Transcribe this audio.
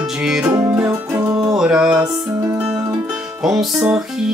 O meu coração com um sorriso.